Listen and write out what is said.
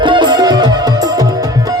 (no speech)